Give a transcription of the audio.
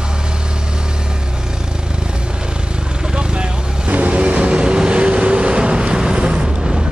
I've got mail.